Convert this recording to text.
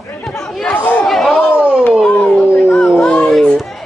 Oh!